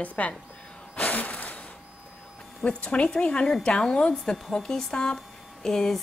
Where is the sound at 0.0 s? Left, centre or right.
Left.